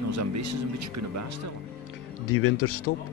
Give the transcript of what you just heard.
Onze ambities een beetje kunnen bijstellen. Die winterstop.